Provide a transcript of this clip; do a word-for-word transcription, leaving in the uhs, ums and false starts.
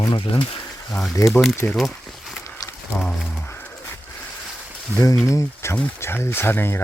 오늘은 아, 네 번째로 어, 능이 정찰 산행이라.